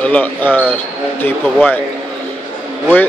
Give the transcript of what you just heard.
A lot deeper white.